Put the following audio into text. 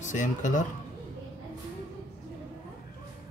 Same color.